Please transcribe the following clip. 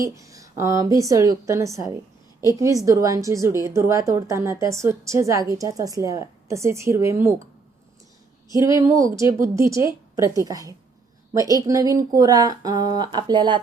भेसळयुक्त नसावी. 21 दुर्वांची जुडी, दुर्वा तोडताना त्या स्वच्छ जागेच्याच असल्या. तसेच हिरवे मूग, हिरवे मूग जे बुद्धीचे प्रतीक आहे. मग एक नवीन कोरा आपल्याला.